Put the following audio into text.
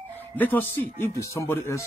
Let us see if there's somebody else.